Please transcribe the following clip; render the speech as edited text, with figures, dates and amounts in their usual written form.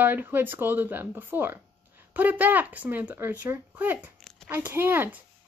Guard who had scolded them before. Put it back, Samantha urged her. Quick! I can't.